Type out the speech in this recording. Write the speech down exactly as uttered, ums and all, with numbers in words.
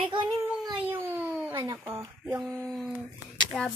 Ay, kunin mo nga yung ano ko, yung rubber.